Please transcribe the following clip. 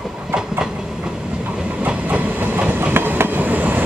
(no speech)